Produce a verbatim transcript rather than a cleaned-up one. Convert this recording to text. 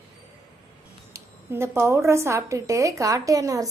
இந்த பவுடரை சாப்பிட்டுக்கிட்டே காட்டு யானை.